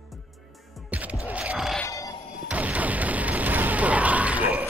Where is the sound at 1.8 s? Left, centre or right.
Left.